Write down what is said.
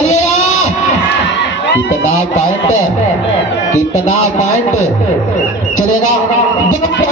कितना पॉइंट, कितना पॉइंट चलेगा।